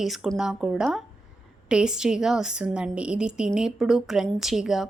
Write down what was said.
తీసుకున్నా కూడా టేస్టీగా వస్తుందండి. ఇది తినేప్పుడు క్రంచీగా.